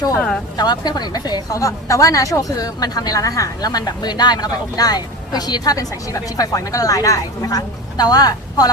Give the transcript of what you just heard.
แต่ว่าเพื่อนคนอื่นไม่เคยเขาก็แต่ว่านาโชคือมันทำในร้านอาหารแล้วมันแบบ burn ได้มันเอาไปอบได้คือชีสถ้าเป็นใส่ชีสแบบชีสฝอยๆมันก็ละลายได้ถูกไหมคะแต่ว่าพอเรา